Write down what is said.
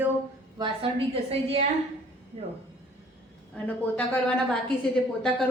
વાસણ બી ઘસાઈ ગયા જો, અને પોતા કરવાના બાકી છે તે પોતા.